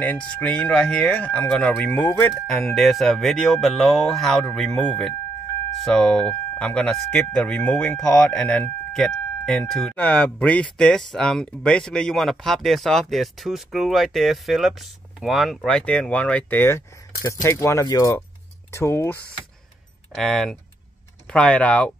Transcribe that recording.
Inch screen right here. I'm gonna remove it, and there's a video below how to remove it. So I'm gonna skip the removing part and then get into brief this. Basically you want to pop this off. There's two screws right there, Phillips, one right there and one right there. Just take one of your tools and pry it out.